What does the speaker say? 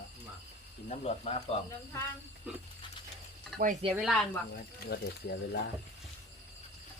กินน้ำรดมาป่อง น้ำทาง บ่ให้เสียเวลาบ่ ว่าเดี๋ยวเสียเวลา